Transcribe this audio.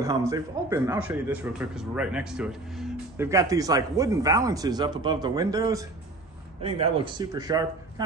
Homes, they've all been, I'll show you this real quick because we're right next to it. They've got these like wooden valances up above the windows. I think that looks super sharp.